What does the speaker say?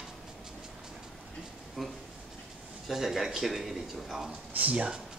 这是共你刻的彼个石头。是啊。